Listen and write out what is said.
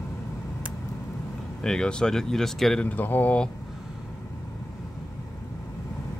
There you go. So you just get it into the hole.